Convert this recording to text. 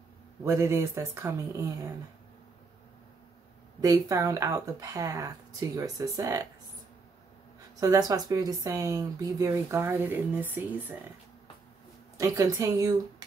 what it is that's coming in. They found out the path to your success. So that's why Spirit is saying be very guarded in this season and continue.